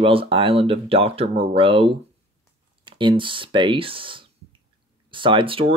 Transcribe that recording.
Island of Dr. Moreau in Space side story.